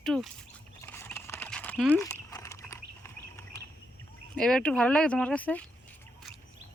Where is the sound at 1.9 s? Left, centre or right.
Centre.